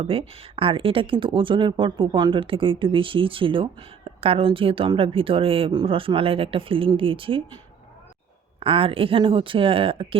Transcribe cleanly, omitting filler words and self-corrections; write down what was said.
আর এটা কিন্তু ওজনের পর 2 পাউন্ডের থেকেও একটু বেশিই ছিল, কারণ যেহেতু আমরা ভিতরে রসমালাইয়ের একটা ফিলিং দিয়েছি। আর এখানে হচ্ছে।